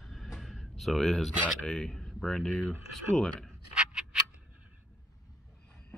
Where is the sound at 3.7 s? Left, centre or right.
Centre.